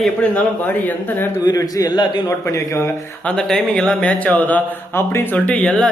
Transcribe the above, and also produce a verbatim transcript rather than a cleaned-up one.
எப்படி இருந்தாலும் பாடி எந்த நேரத்துக்கு உயிர் வச்சு எல்லாத்தையும் நோட் பண்ணி வைக்குவாங்க. அந்த டைமிங் எல்லாம் மேட்ச் ஆகுதா அப்படின்னு சொல்லிட்டு எல்லா.